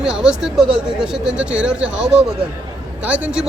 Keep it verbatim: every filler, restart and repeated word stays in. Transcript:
अवस्थेत बघाल, ते जसे त्यांच्या चेहऱ्यावरचे हावभाव बघाल, काय त्यांची.